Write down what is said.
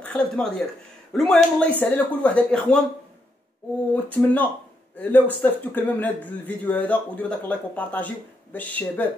دخلها في الدماغ ديالك. المهم الله يسهل على كل واحد الاخوان، ونتمنى لو استفدتوا كلمة من هذا الفيديو هذا وديروا داك ال like وبارطاجيو باش الشباب.